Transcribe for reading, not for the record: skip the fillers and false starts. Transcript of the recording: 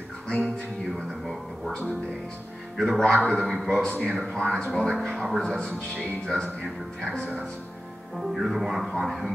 To cling to you in the worst of days. You're the rock that we both stand upon as well, that covers us and shades us and protects us. You're the one upon whom